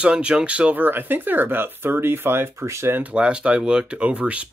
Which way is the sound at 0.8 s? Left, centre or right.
Right.